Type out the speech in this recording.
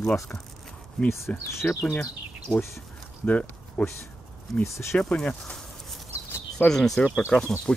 Будь ласка, місце щеплення, ось де ось місце щеплення. Саджанець себе прекрасно.